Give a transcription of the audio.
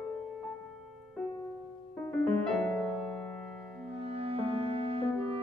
(no speech)